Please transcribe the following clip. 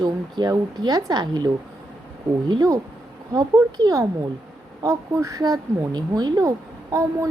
চমকিয়া উঠিয়া চাহিল, কহিল, খবর কি অমল? অকস্মাৎ মনে হইল অমল।